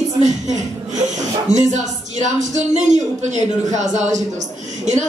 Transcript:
Nicméně nezastírám, že to není úplně jednoduchá záležitost. Je nás